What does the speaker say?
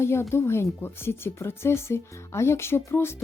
Я довгенько всі ці процеси, а якщо просто.